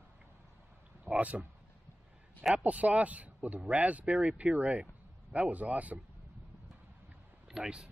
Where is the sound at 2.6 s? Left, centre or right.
Right.